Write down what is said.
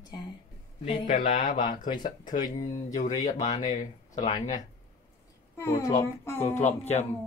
ចា នេះពេឡាបាទឃើញយូរីអត់បានទេស្រឡាញ់ណាស់ព្រោះធ្លាប់ចិញ្ចឹម។